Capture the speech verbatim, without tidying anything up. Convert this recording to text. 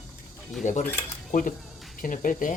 이 레버리 골드 핀을 뺄 때.